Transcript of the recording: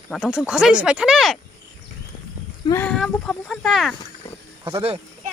Ma tong thung khosai smai thane. Ma bupha buphan ta. Khosa de.